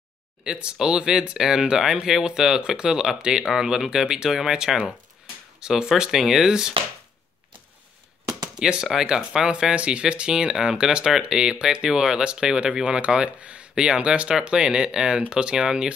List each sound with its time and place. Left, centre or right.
0.4 s speech: right
6.1 s speech: centre
8.5 s speech: centre
9.8 s speech: right